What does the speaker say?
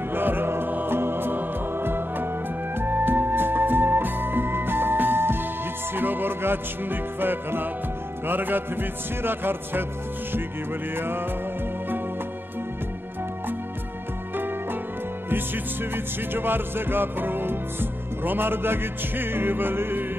არა. ვიცი როგორ გაჩნდი ქვეყნად, კარგად ვიცი რა ქარცეთში გივლია. ისიც ვიცი ჯვარზე გაკრულს, რომ არ დაგიჩივლი.